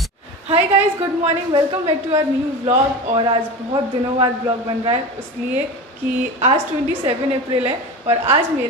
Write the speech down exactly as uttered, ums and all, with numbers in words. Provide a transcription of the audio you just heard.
Hi guys, good morning, welcome back to our new vlog. और आज बहुत दिनों बाद व्लॉग बन रहा है, इसलिए कि आज सत्ताईस अप्रैल है और आज मेरा।